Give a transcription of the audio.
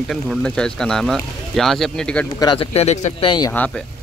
Floating इसका नाम है। यहाँ से अपनी टिकट बुक करा सकते हैं। देख सकते हैं यहाँ पे।